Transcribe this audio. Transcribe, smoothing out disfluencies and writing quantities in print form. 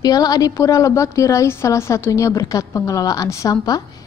Piala Adipura Lebak diraih salah satunya berkat pengelolaan sampah.